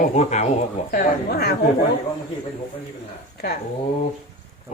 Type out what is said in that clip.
หัวหาหัวหกบ่ ค่ะหัวหาหัวหก บางทีเป็นหกบางทีเป็นห้า ค่ะ โอ้